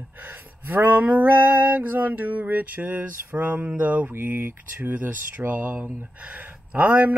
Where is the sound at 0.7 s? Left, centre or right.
Right.